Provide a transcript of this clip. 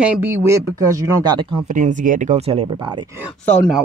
Can't be with because you don't got the confidence yet to go tell everybody. So no.